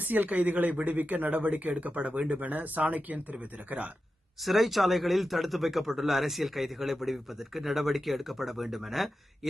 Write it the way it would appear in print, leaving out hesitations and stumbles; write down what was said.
அரசியல் கைதிகளை விடுவிக்க நடவடிக்கை எடுக்கப்பட வேண்டும் என சாணக்கியன் தெரிவித்திருக்கிறார். சிறைச்சாலைகளில் தடுத்து வைக்கப்பட்டுள்ள அரசியல் கைதிகளை விடுவிப்பதற்கு நடவடிக்கை எடுக்கப்பட வேண்டும் என.